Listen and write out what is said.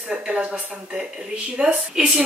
Telas bastante rígidas. Y si